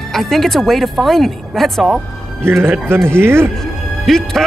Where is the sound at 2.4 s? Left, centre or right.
Right.